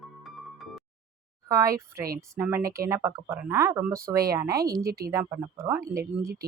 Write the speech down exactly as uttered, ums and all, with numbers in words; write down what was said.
Hi friends, நம்ம இன்றைக்கி என்ன பார்க்க போகிறோன்னா ரொம்ப சுவையான இஞ்சி டீ தான் பண்ண போகிறோம். இந்த இஞ்சி டீ.